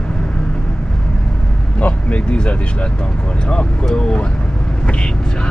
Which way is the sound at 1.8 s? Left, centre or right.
Left.